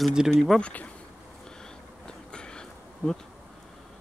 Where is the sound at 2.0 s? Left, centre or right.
Centre.